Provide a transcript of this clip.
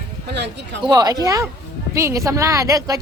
มานั่งกินข้าว กูบอกไอ้เขียว ปิ้งกับสำลาเด้อ ก็